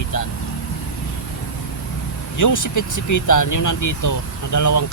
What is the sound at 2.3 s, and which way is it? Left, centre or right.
Speech, left.